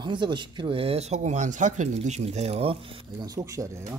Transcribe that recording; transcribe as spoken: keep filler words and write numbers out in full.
황석어 십 킬로그램에 소금 한 사 킬로그램 정도 넣으시면 돼요. 이건 속시알이에요.